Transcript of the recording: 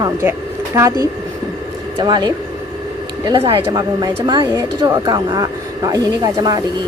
ကျပ်ဒါသည်ကျမလေတလက်စားရဲ့ကျမပြောမယ်ကျမရဲ့ TikTok အကောင့်ကနော်အရင်နေ့ကကျမဒီ